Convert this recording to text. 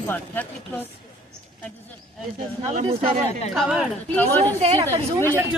Part, factory place. And Now it is covered. Covered. Please zoom there, అక్కడ zoom.